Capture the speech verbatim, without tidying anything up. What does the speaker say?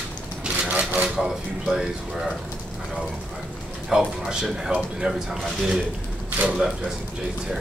I mean, I, I recall a few plays where I, I know I helped when I shouldn't have helped, and every time I did, sort of left Jason, Jason Terry.